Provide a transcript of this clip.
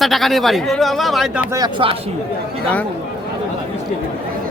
টাকা নিয়ে বাড়ি। ভাই দাম চাই 180। হ্যাঁ।